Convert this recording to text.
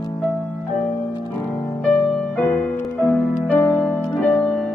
(no speech)